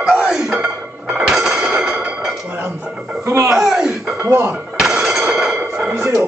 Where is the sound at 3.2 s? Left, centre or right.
Right.